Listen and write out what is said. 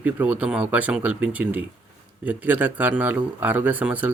ప్రభుత్వం అవకాశం కల్పించింది. వ్యక్తిగత కారణాలు, ఆరోగ్య సమస్యల.